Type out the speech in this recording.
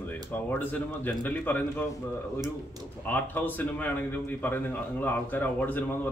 ഇപ്പൊ award cinema generally പറയുന്ന, ഇപ്പൊ ഒരു ആർട്ട് ഹൗസ് സിനിമയാണെങ്കിലും ഈ പറയുന്ന നിങ്ങൾ ആൾക്കാർ അവാർഡ് സിനിമ എന്ന്.